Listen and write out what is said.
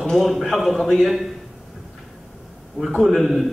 الخمور بحفظ القضية، ويكون.